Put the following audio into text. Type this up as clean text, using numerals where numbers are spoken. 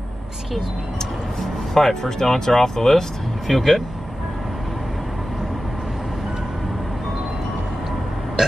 Excuse me. All right, first donuts are off the list. You feel good?